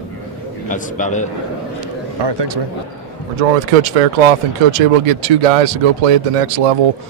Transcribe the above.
That's about it. All right, thanks, man. We're joined with Coach Faircloth, and Coach able to get two guys to go play at the next level.